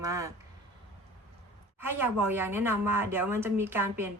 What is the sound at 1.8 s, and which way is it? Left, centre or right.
A woman's voice, centre.